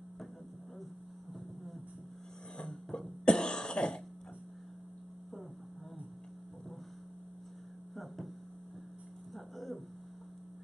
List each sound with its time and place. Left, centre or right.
2.9 s cough: left
7.9 s a sound: centre
9.3 s music: centre